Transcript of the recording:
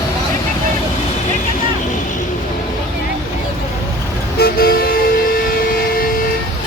(no speech)